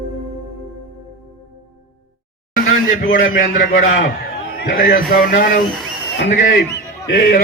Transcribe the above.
అని చెప్పి కూడా మీ అందరూ కూడా తెలియజేస్తా ఉన్నాను. అందుకే ఈ